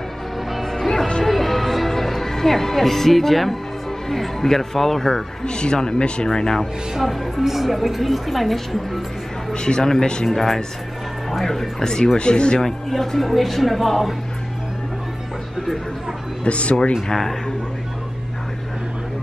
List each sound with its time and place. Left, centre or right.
0.5 s music: centre
0.7 s music: centre
4.1 s speech: centre
5.4 s speech: left
6.2 s speech: left
7.0 s a woman's voice: centre
9.5 s a man's voice: left
10.2 s a woman's voice: centre
11.8 s speech: left
12.2 s speech: left
12.6 s a woman's voice: centre
16.4 s speech: left
17.1 s speech: centre